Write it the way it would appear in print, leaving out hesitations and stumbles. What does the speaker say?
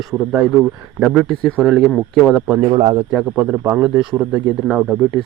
ವಿರುದ್ಧ. ಇದು WTC ಫೈನಲ್ಗೆ ಮುಖ್ಯವಾದ ಪಂದ್ಯಗಳು ಆಗುತ್ತೆ. ಯಾಕಪ್ಪ ಅಂದರೆ ಬಾಂಗ್ಲಾದೇಶ್ ವಿರುದ್ಧ ಗೆದ್ದರೆ ನಾವು WTC.